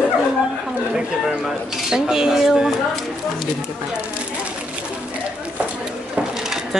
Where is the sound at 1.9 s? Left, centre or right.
Centre.